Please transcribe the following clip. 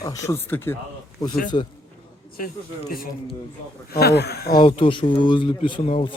А що це таке? Ось оце. Це пісюн. А ото, що возле пісюна, оце.